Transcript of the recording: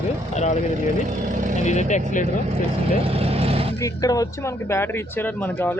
అది వాళ్ళకే తెలియాలి. అండ్ ఇదైతే ఎక్సలేటర్ తెలిసిందే. ఇంక ఇక్కడ వచ్చి మనకి బ్యాటరీ ఇచ్చారు, అది మనకు కావాలి.